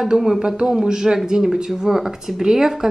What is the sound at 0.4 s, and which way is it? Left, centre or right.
Speech, centre.